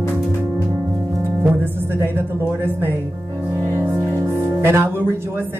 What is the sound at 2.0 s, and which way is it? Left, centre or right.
Speech, right.